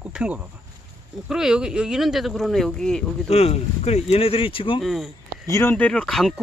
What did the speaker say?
꽃핀 거 봐봐. 그리고 여기 이런 데도 그러네. 여기도. 응. 그래, 얘네들이 지금 이런 데를 감고.